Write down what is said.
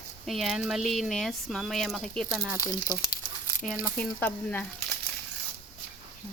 Ayan, malinis. Mamaya makikita natin to. Ayan, makintab na.